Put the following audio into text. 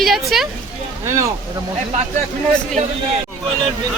যাচ্ছে? মসলিন।